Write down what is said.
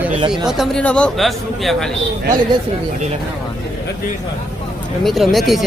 પછી કોથમરીનો ભાવ? 10 રૂપિયા ખાલી. ખાલી 10 રૂપિયા. મિત્રો, મેથી છે.